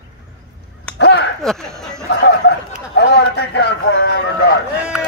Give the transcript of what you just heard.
I want a big hand for her one more time.